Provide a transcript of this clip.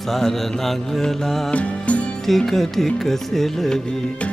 සරණඟලා ටික ටික සෙලවි.